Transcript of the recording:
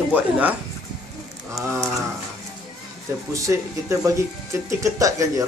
Buat ialah kita pusing, kita bagi, kita ketatkan je.